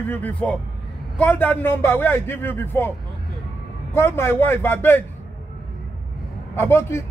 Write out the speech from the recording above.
You before. Call that number where I give you before. Okay. Call my wife, I beg. Aboki.